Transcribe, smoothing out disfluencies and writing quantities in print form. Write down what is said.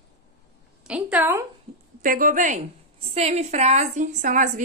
Então, pegou bem? Semifrase são as